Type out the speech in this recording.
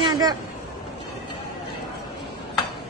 Ada.